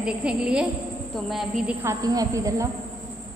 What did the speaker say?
देखने के लिए। तो मैं अभी दिखाती हूँ, अभी इधर लाओ।